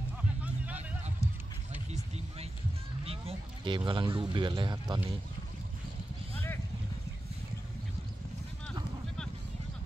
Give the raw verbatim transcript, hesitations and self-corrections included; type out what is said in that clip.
By his teammate Nico. เกมกำลังดุเดือดเลยครับตอนนี้